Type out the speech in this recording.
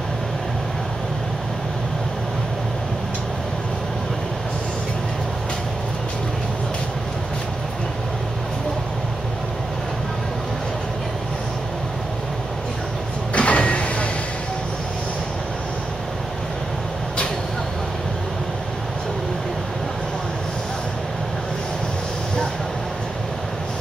(no speech)